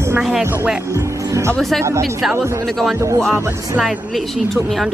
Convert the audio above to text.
My hair got wet. I was so convinced that I wasn't going to go underwater, but the slide literally took me under.